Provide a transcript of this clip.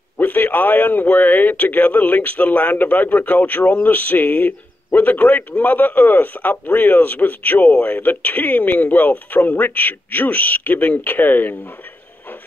With the Iron Way together links the land of agriculture on the sea, where the great Mother Earth uprears with joy the teeming wealth from rich juice-giving cane.